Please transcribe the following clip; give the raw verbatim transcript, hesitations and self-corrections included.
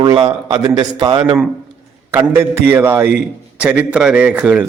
ഉള്ള അതിന്റെ സ്ഥാനം കണ്ടെത്തിയതായി ചരിത്രരേഖകൾ.